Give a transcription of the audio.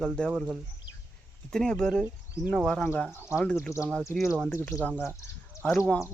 தேவர்கள் எத்தனையோ பேர் இன்னும் வராங்க, வாழ்ந்துக்கிட்டு இருக்காங்க, கிரிவலம் வந்துக்கிட்டு இருக்காங்க. அருவம்.